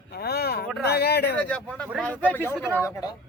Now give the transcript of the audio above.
అందగాడు. మీరే చెప్పండి, మా ఇద్దరిలో ఎవరు చెప్పండి.